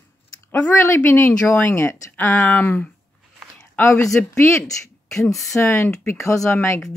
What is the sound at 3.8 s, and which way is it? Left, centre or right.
Speech, left.